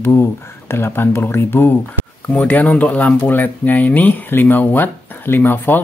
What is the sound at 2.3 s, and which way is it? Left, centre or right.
Speech, left.